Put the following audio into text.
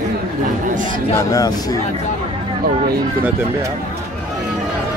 Nanasi. Tunatembea hapa.